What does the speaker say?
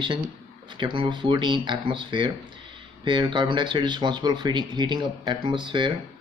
Chapter number 14, atmosphere. फिर carbon dioxide responsible for heating up atmosphere.